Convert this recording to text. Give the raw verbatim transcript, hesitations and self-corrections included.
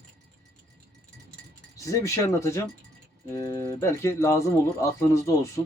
Size bir şey anlatacağım. Ee, belki lazım olur, aklınızda olsun.